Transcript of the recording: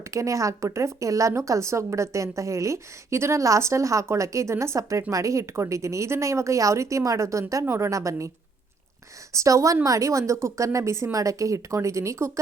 ಒಟ್ಟಿಗೆ ಹಾಕ್ಬಿಟ್ರೆ ಎಲ್ಲನೂ ಕಲಸೋಗ್ಬಿಡುತ್ತೆ ಅಂತ ಹೇಳಿ ಇದನ್ನು ಲಾಸ್ಟಲ್ಲಿ ಹಾಕೊಳ್ಳೋಕ್ಕೆ ಇದನ್ನು ಸಪ್ರೇಟ್ ಮಾಡಿ ಇಟ್ಕೊಂಡಿದ್ದೀನಿ. ಇದನ್ನು ಇವಾಗ ಯಾವ ರೀತಿ ಮಾಡೋದು ಅಂತ ನೋಡೋಣ ಬನ್ನಿ. ಸ್ಟವ್ ಆನ್ ಮಾಡಿ ಒಂದು ಕುಕ್ಕರ್ನ ಬಿಸಿ ಮಾಡೋಕ್ಕೆ ಇಟ್ಕೊಂಡಿದ್ದೀನಿ. ಕುಕ್ಕರ್.